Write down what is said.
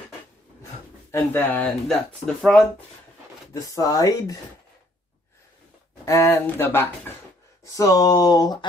And then that's the front, the side, and the back. So